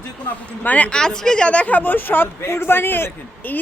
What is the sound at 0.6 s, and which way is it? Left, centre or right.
A woman's voice, left.